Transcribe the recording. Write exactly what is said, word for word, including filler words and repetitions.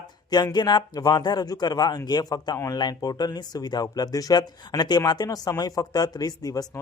તે અંગેના વાંધા રજૂ કરવા અંગે ફક્ત ઓનલાઈન પોર્ટલની સુવિધા ઉપલબ્ધ છે અને તે માટેનો સમય ફક્ત ત્રીસ દિવસનો.